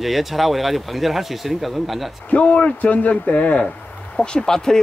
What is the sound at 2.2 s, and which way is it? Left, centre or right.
A man's voice, left.